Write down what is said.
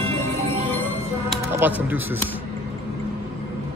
How about some deuces?